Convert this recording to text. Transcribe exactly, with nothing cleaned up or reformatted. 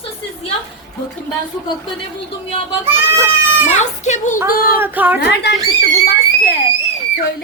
Siz ya? Bakın ben sokakta ne buldum ya. Baksanıza, maske buldum. Aa, karton. Nereden çıktı bu maske? Söyle.